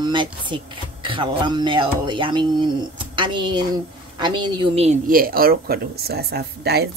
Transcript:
Aromatic caramel. I mean, you mean, yeah, ɔrekɔ do. So as I've diced.